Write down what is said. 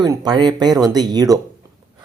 பழைய பெயர் வந்து ஈடோ.